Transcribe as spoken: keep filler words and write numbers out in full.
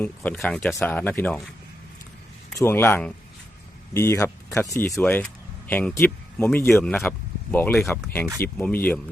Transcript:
ค่อนข้างจะสะอาดนะพี่น้อง ช่วงล่าง ดีครับคัสซี่สวย แห่งกิฟโมมิเยิมนะครับ บอกเลยครับแห่งกิฟโมมิเยิม